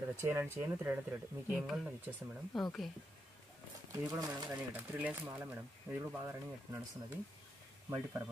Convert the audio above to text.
Chain and chain, thread and thread, మీకు ఏం కావాలో అది ఇచ్చేస్తాం మేడం. ఓకే. ఇది కూడా madam running item, 3 lines మాల మేడం. ఇది కూడా బాగా రన్నింగ్ ఐటమ్ నడుస్తున్నది, మల్టీపర్పస్.